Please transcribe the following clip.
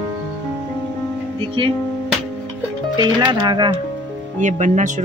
देखिए पहला धागा ये बनना शुरू।